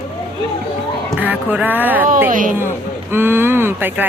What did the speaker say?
โคราชเตะมุม ไปไกล